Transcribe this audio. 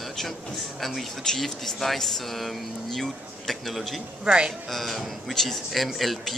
And we've achieved this nice new technology, Right. Which is MLP.